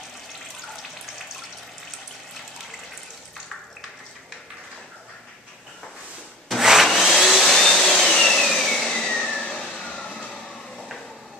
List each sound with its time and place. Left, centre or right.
6.6 s vacuum cleaner: centre
8.5 s vehicle: centre